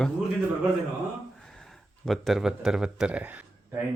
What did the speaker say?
ದೂರದಿಂದ ಬರ್ಬಾರ್ದೇನೋ. ಬರ್ತಾರೆ ಬರ್ತಾರೆ ಬರ್ತಾರೆ. ಟೈಮ್.